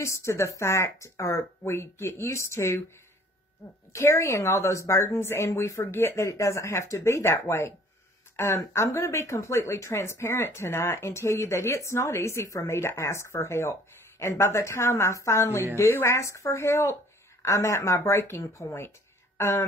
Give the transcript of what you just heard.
Used to the fact, or we get used to carrying all those burdens, and we forget that it doesn't have to be that way. I'm going to be completely transparent tonight and tell you that it's not easy for me to ask for help. And by the time I finally do ask for help, I'm at my breaking point.